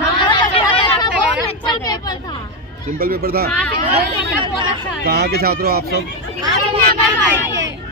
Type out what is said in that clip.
Simple paper था। Simple paper था। कहाँ के छात्र हो आप सब?